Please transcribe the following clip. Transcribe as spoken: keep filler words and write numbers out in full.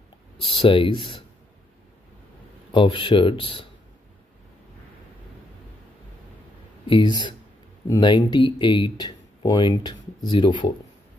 Size of shirts is ninety-eight point zero four.